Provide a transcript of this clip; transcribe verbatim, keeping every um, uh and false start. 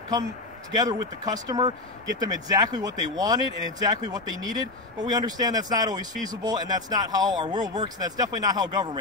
Come together with the customer, get them exactly what they wanted and exactly what they needed. But we understand that's not always feasible, and that's not how our world works, and that's definitely not how government